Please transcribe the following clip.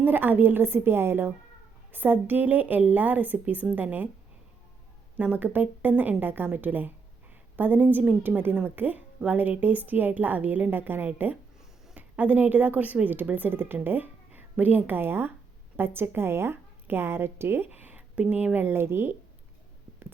ഇന്നൊരു അവിയൽ റെസിപ്പി ആയാലോ? സദ്യയിലെ എല്ലാ റെസിപ്പീസും തന്നെ നമുക്ക് പെട്ടെന്ന് ഉണ്ടാക്കാൻ പറ്റൂലേ? 15 മിനിറ്റ് മതി നമുക്ക് വളരെ ടേസ്റ്റി ആയിട്ടുള്ള അവിയൽ ഉണ്ടാക്കാനായിട്ട്. അതിനായിട്ട് ഇതാ കുറച്ച് വെജിറ്റബിൾസ് എടുത്തിട്ടുണ്ട്. മുരിങ്ങക്കായ, പച്ചക്കായ, ക്യാരറ്റ്, പിന്നെ വെള്ളരി.